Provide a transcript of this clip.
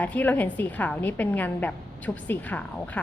ที่เราเห็นสีขาวนี่เป็นงานแบบชุบสีขาวค่ะ